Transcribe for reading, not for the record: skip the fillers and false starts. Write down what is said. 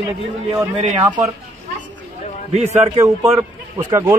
लगी हुई है और मेरे यहाँ पर भी सर के ऊपर उसका गोल।